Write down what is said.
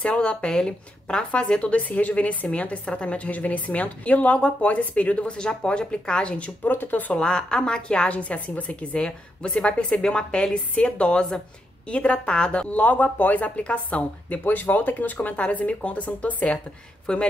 Célula da pele para fazer todo esse rejuvenescimento, esse tratamento de rejuvenescimento. E logo após esse período você já pode aplicar, gente, o protetor solar, a maquiagem, se assim você quiser. Você vai perceber uma pele sedosa, hidratada logo após a aplicação. Depois volta aqui nos comentários e me conta se eu não tô certa. Foi o melhor.